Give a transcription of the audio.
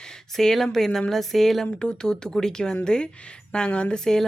Salem போயிருந்தோம்ல, Salem to தூத்துக்குடிக்கு வந்து நாங்கள் வந்து சேலம்.